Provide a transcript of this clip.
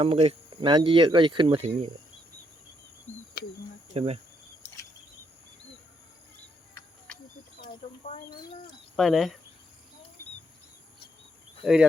ำมันก็น้ำเยอะๆก็จะขึ้นมาถึงนี่ สูงนะ ใช่ไหม ไปถ่ายตรงป้ายนั้นน่ะ ไปไหน เออเดี๋ยว